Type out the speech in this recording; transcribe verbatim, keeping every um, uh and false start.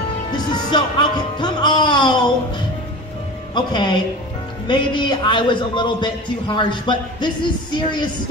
This is so, okay, come on. Okay, maybe I was a little bit too harsh, but this is serious stuff.